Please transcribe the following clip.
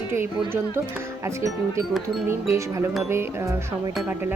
এই পর্যন্ত। আজকে পিহুতে প্রথম দিন বেশ ভালোভাবে সময়টা কাটালাম।